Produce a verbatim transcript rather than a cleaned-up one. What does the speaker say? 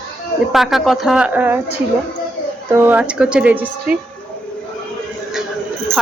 যে পাকা কথা ছিল। তো আজকে হচ্ছে রেজিস্ট্রি।